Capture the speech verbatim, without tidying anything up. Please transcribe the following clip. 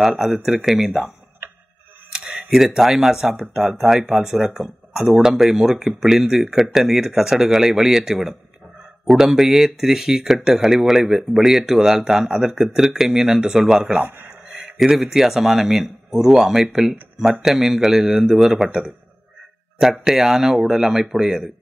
அது திருக்கை மீன் தான். இதை தாய்மார் சாப்பிட்டால் தாய்ப்பால் சுரக்கும். அது உடம்பை முறுக்கி பிழிந்து கெட்ட நீர் கசடுகளை வெளியேற்றிவிடும். உடம்பையே திருகி கெட்ட கழிவுகளை வெளியேற்றுவதால் தான் அதற்கு திருக்கை மீன் என்று சொல்வார்களாம். இது வித்தியாசமான மீன். உருவ அமைப்பில் மற்ற மீன்களிலிருந்து வேறுபட்டது. தட்டையான உடல் அமைப்புடையது.